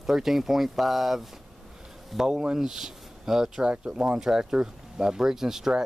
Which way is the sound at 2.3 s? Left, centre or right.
Centre.